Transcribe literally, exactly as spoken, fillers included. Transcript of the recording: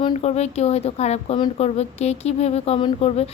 Comment করবে, কেউ হয়তো খারাপ কমেন্ট করবে, কে কী ভেবে কমেন্ট করবে।